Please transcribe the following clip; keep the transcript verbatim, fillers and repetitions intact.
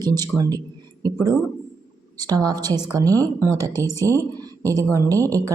ఉడికించుకోండి. ఇప్పుడు stove off చేసుకొని మూత తీసి ఇదిగోండి ఇక్కడ.